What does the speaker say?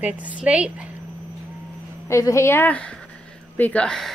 Go to sleep. Over here we got